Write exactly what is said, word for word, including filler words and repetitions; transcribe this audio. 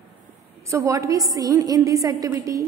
So what we seen in this activity?